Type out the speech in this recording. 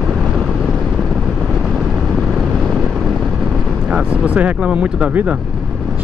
Ah, se você reclama muito da vida,